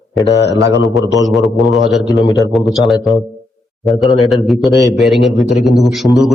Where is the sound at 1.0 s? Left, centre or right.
Centre.